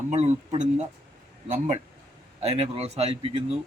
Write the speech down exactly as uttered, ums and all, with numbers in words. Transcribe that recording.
നമ്മൾ ഉൾപ്പെടുന്ന നമ്മൾ അതിനെ പ്രോത്സാഹിപ്പിക്കുന്നു.